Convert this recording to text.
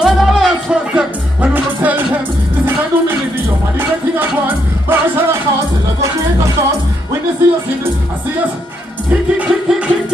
When we tell them this is a new millennium, and different thing I want. Marshall and Castle, I go create a thought. When they see us in, I see us. Kick, kick, kick, kick, kick.